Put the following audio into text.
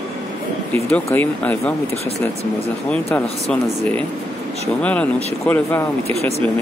לבדוק האם האיבר מתייחס לעצמו. אז אנחנו רואים את האלכסון הזה, שאומר לנו שכל איבר מתייחס באמת.